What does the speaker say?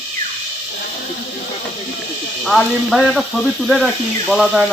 আলিম ভাই একটা ছবি তুলে রাখি, বলা যায় না।